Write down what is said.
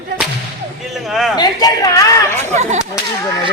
இல்லைங்க. மென்டல்ரா.